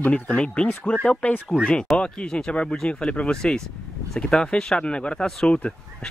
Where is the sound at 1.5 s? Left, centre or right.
Centre.